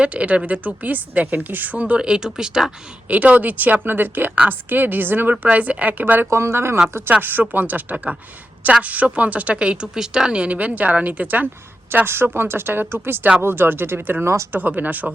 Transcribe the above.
এটার ভিতরে two piece দেখেন কি সুন্দর এই টু পিসটা, এটাও দিচ্ছি আপনাদেরকে আজকে রিজনেবল প্রাইসে, একেবারে কম দামে, মাত্র 450 টাকা। 450 টাকা এই টু পিসটা নিয়ে নেবেন যারা নিতে চান। 450 টাকা two piece, double জর্জেটের ভিতরে, নষ্ট হবে না সহজ।